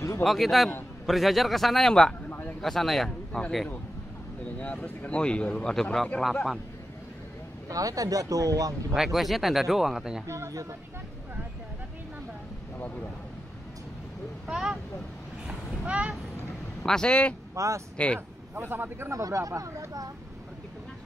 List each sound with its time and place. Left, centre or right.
0.2 s a man's voice: centre
4.6 s speech: centre
7.7 s speech: right
8.9 s a man's voice: centre
10.2 s speech: right
14.5 s speech: centre
15.4 s a sound: centre
16.8 s speech: centre
17.6 s speech: right
17.9 s speech: centre
18.5 s speech: right